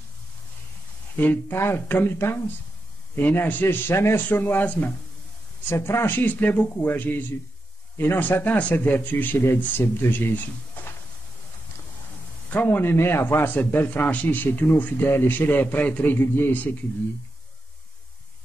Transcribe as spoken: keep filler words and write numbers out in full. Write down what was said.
Ils parlent comme ils pensent et n'agissent jamais sournoisement. Cette franchise plaît beaucoup à Jésus et l'on s'attend à cette vertu chez les disciples de Jésus. Comme on aimait avoir cette belle franchise chez tous nos fidèles et chez les prêtres réguliers et séculiers.